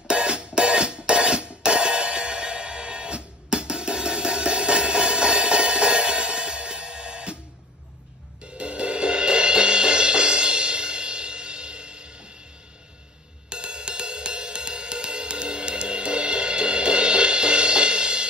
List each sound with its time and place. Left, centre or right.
0.1 s music: right
8.5 s music: right
13.5 s music: right